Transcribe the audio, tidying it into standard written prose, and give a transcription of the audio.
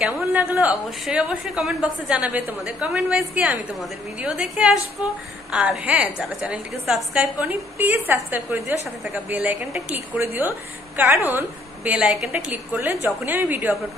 কেমন লাগলো অবশ্যই অবশ্যই কমেন্ট বক্সে জানাবে। তোমাদের কমেন্ট ওয়াইজ গিয়ে আমি তোমাদের ভিডিও দেখে আসবো। আর হ্যাঁ, যারা চ্যানেলটিকে সাবস্ক্রাইব করনি প্লিজ সাবস্ক্রাইব করে দিও, সাথে থাকা বেল আইকনটা ক্লিক করে দিও, কারণ বেল আইকনটা ক্লিক করলে যখনই আমি ভিডিও আপলোড